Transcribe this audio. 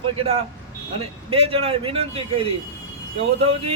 પકડ્યા અને બે જણાએ વિનંતી કરી કે ઉદ્ધવજી.